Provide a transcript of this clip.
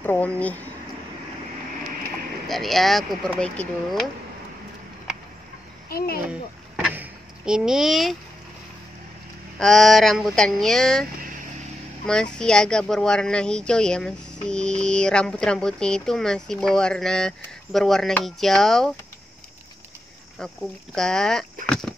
Promi. Bentar ya, aku perbaiki dulu. Ini rambutannya masih agak berwarna hijau ya, masih rambut-rambutnya itu masih berwarna hijau. Aku buka.